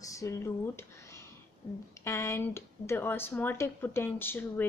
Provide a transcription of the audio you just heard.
Solute, and the osmotic potential will